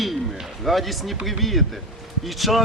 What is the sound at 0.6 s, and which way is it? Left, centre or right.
A man's voice, centre.